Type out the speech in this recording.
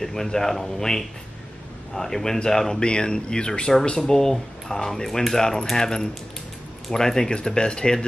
It wins out on length. It wins out on being user serviceable. It wins out on having what I think is the best head.